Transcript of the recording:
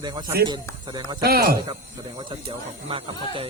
ดงว่าชัดเจนแสดงว่าชัดเจ๋วเลยครับแสดงว่าชัดเจ๋วขอบคุณมากครับเข้าใจ